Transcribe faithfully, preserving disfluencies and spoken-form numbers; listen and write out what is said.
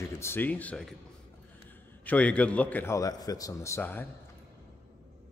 You can see, so I could show you a good look at how that fits on the side.